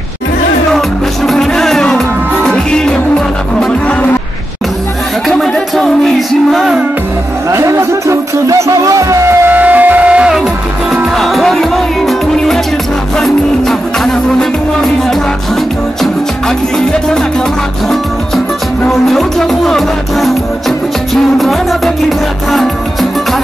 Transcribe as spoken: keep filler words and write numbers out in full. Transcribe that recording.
Nayo nashuka nayo ile muona kwa mwanao. Na kama data umeizima na hela zote utalichuma. Hoi hoi uniache tafani, anaponembua mimi nataka akileta na kamata na ule utamu wa bata kiuno anabaki tata.